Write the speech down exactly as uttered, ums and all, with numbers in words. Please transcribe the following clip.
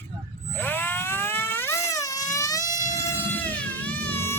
(no speech)